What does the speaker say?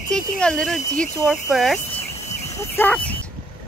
Taking a little detour first. What's that?